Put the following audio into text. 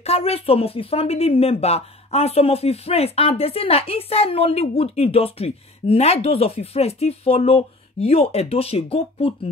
Carry some of his family member and some of his friends, and they say na inside Nollywood industry na those of his friends still follow Yul Edochie go put.